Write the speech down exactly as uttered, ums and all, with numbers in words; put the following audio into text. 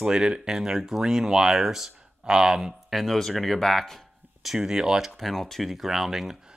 And they're green wires, um, and those are gonna go back to the electrical panel, to the grounding.